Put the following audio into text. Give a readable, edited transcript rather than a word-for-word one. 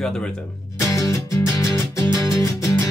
Add the rhythm.